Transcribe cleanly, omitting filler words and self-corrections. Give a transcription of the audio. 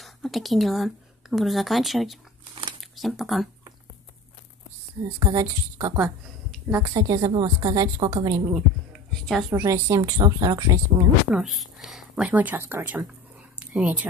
Вот такие дела. Буду заканчивать. Всем пока. Сказать, какое... Да, кстати, я забыла сказать, сколько времени. Сейчас уже 7 часов 46 минут, ну, 8 час, короче, вечера.